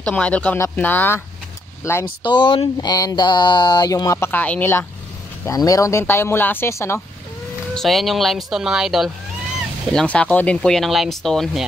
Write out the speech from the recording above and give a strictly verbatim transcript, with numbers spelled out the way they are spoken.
Ito mga idol kanap na limestone and uh, yung mga pakain nila. Yan, meron din tayo molasses, ano. So yan yung limestone mga idol. Ilang sako din po yan ng limestone. Yan.